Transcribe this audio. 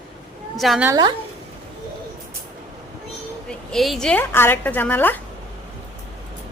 জানালা, এই যে আর একটা জানালা।